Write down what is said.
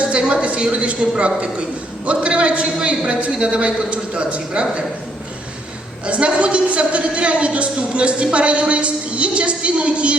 Займатися юридичною практикою. Відкривай ЧП і працюй, надавай консультації, правда? Знаходиться в територіальній доступності параюрист, є частиною тієї